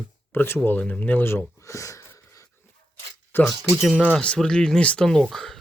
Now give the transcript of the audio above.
Працювали ним, не лежав. Так, потім на сверлільний станок.